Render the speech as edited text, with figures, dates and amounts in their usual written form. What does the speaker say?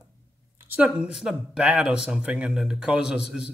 It's not bad or something, and then the colors is